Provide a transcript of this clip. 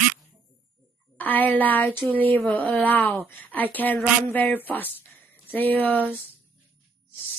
I like to live alone. I can run very fast. They are.